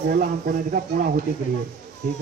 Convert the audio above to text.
गोला हमको नहीं दिखा पूर्णाहुति के लिए, ठीक।